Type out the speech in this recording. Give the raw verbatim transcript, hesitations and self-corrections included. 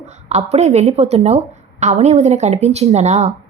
అప్పుడే వెళ్ళిపోతున్నావు, అవని వదిన కనిపించిందనా?